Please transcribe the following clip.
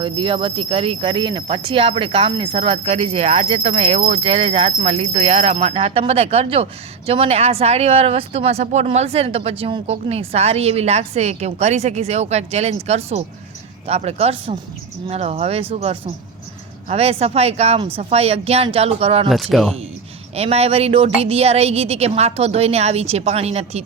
દીવાબત્તી કરી કરીને પછી આપણે કામની શરૂઆત કરી છે. આજે તમે એવો ચેલેન્જ હાથમાં લીધો યાર, આ તમે બધા કરજો. જો મને આ સાડીવાળા વસ્તુમાં સપોર્ટ મળશે ને તો પછી હું કોકની સારી એવી લાગશે કે હું કરી શકીશ એવું કંઈક ચેલેન્જ કરશું તો આપણે કરશું. હાલો, હવે શું કરશું? હવે સફાઈ કામ, સફાઈ અભિયાન ચાલુ કરવાનું છે. Let's go. એમાંય વળી દોઢી દિયા રહી ગઈ હતી કે માથો ધોઈને આવી છે, પાણી નથી.